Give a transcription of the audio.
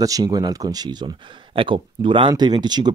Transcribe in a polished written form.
5 in altcoin season. Ecco, durante i 25